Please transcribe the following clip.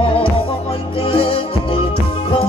อยเก